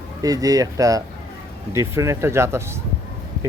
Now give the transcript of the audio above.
এই যে একটা ডিফারেন্ট একটা জাত আসছে।